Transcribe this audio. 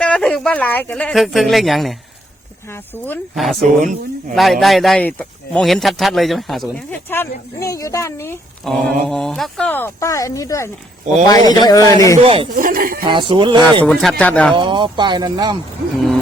แต่ว่าถือบ่หลายก็เลย ถึกเลขหยังเนี่ย 50 50 ได้มองเห็นชัดๆเลยใช่ไหม50 เห็นชัดๆนี่อยู่ด้านนี้ อ๋อ แล้วก็ป้ายอันนี้ด้วยเนี่ย โอ้ ป้ายนี้ใช่ไหมเออนี่ ด้วย50เลย 50ชัดๆอ่ะ อ๋อป้ายนั่นน้ำ อืม